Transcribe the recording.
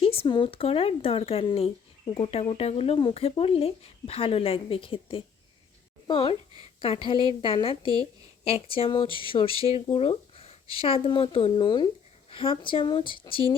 Smooth করার দরকার নেই, গোটা গোটাগুলো মুখে পড়লে ভালো লাগবে খেতে। পর কাঁঠালের দানাতে 1 চামচ সর্ষের গুঁড়ো, স্বাদ মতো নুন, হাফ চামচ চিনি।